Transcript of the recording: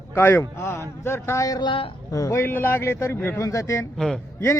कायम. हा, जर टायरला बैल लागले तरी भेटून जाते.